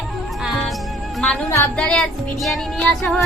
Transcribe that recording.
মানুর আবদারে আজ বিরিয়ানি নিয়ে আসা।